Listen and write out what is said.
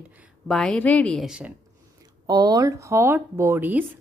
by radiation. All hot bodies